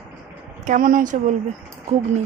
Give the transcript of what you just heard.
কেমন হয়েছে বলবে ঘুগনি।